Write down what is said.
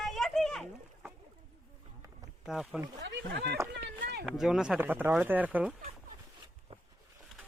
आता आपण जेवणासाठी पत्रावळी तयार करू.